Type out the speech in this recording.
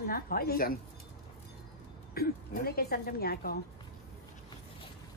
Hả? Hỏi đi. Xanh. Em lấy cây xanh trong nhà còn.